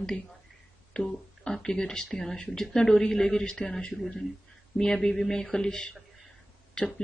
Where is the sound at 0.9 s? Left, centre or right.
Centre.